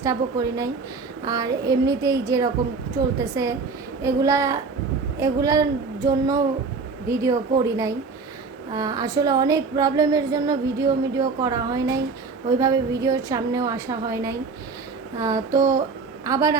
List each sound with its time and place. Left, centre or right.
0.0 s speech: centre